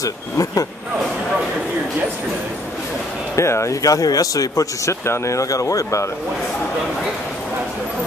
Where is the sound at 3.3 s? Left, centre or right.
Left.